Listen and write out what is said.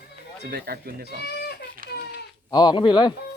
สิไปกักตุนที่สอง เอาออกมาพี่เลย